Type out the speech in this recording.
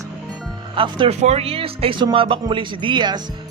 After 4 years ay sumabak muli si Diaz.